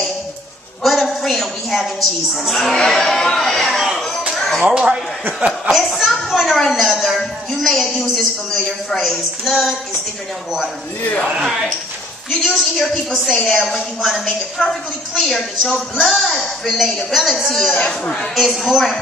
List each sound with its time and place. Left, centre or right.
0.8 s a sound: centre
2.9 s chatter: centre
3.7 s a sound: centre
4.6 s speech: centre
5.5 s a woman's voice: centre
11.3 s speech: centre
12.3 s a woman's voice: centre
17.8 s speech: centre
18.3 s a woman's voice: centre